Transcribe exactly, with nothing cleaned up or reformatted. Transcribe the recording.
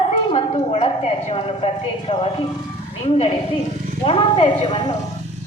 ಹಸಿ ಮತ್ತು ಒಣ ತ್ಯಾಜ್ಯವನ್ನು ಪ್ರತ್ಯೇಕವಾಗಿ ವಿಂಗಡಿಸಿ ಒಣ ತ್ಯಾಜ್ಯವನ್ನು.